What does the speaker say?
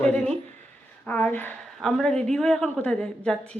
সেরে নিই। আর আমরা রেডি হয়ে এখন কোথায় যাচ্ছি?